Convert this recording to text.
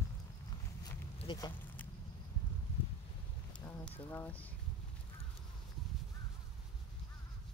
ルちゃん。よしよし。